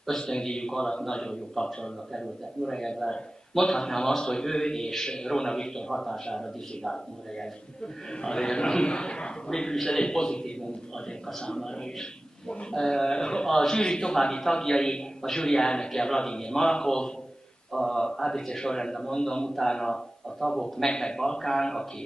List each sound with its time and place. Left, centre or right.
0.2 s a man's voice: centre